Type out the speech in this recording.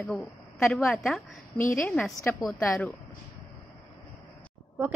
తరువాత మీరే నష్టపోతారు. ఒక